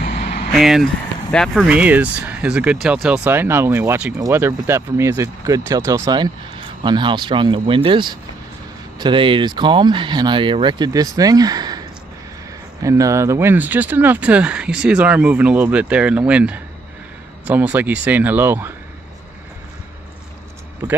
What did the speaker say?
And that for me is a good telltale sign, not only watching the weather, but that for me is a good telltale sign on how strong the wind is. Today it is calm, and I erected this thing, and the wind's just enough to, you see his arm moving a little bit there in the wind. It's almost like he's saying hello. But